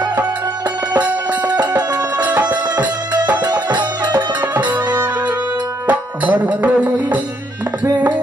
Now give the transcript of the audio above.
हर कोई।